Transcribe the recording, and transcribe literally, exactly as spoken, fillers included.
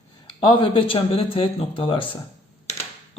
A ve B çembere teğet noktalarsa.